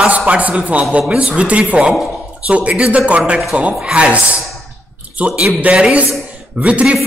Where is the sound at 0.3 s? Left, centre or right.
Right.